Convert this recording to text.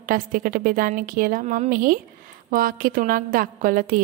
කොටස් දෙකට බෙදන්නේ කියලා. මම මෙහි වාක්‍ය තුනක් දක්වලා තියෙනවා.